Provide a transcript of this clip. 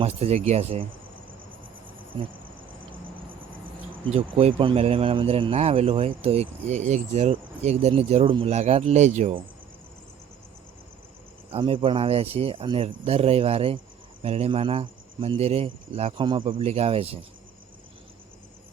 મસ્ત જગ્યા છે. અને જો કોઈ પણ મેલડીમાના મંદિરે ના આવેલું હોય તો એક દરની જરૂર મુલાકાત લેજો. અમે પણ આવ્યા છીએ અને દર રવિવારે મેલડીમાના મંદિરે લાખોમાં પબ્લિક આવે છે.